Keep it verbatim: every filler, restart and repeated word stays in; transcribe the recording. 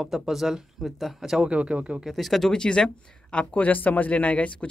Of the puzzle with the, अच्छा okay okay okay okay. तो इसका जो भी चीज़ है आपको जस्ट समझ लेना है गाइस, कुछ।